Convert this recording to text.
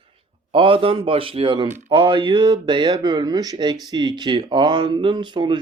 A'dan başlayalım. A'yı B'ye bölmüş eksi 2. A'nın sonucu.